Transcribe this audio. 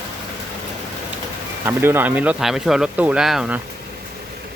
ไปดูหน่อยมีรถไถมาช่วยรถตู้แล้วนะ